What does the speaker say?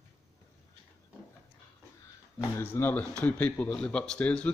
And there's another two people that live upstairs with.